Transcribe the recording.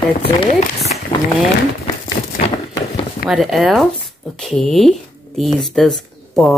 That's it. And then what else? Okay, this